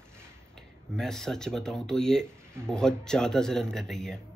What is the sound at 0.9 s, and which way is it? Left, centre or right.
Speech, centre.